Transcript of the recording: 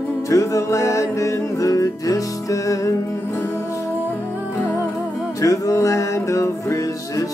To the land in the distance, to the land of resistance.